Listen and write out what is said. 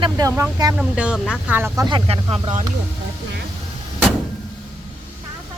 เดิมๆร่องแก้มเดิมๆนะคะ แล้วก็แผ่นกันความร้อนอยู่ครบนะ